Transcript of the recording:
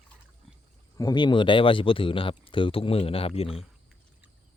บ่มีมือใดว่าสิบ่ถือนะครับถือทุกมือนะครับอยู่นี่